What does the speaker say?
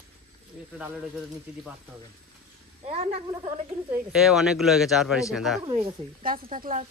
একটা ডালের রয়েছে, নিচে দিয়ে পারতে হবে। এ অনেকগুলো হয়ে গেছে, আর পারিস না দা। গাছে থাকলে।